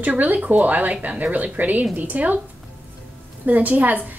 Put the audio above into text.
Which are really cool. I like them. They're really pretty and detailed. But then she has